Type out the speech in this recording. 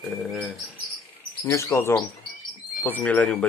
Nie szkodzą. Po zmieleniu.